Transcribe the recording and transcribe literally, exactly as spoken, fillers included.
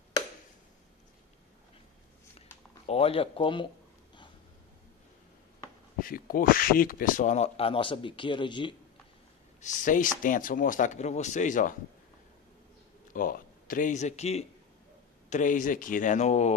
Olha como ficou chique, pessoal, a no-, a nossa biqueira de seis tentas. Vou mostrar aqui pra vocês, ó. Ó, três aqui, três aqui, né? No